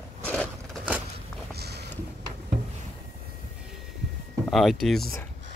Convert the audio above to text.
It is.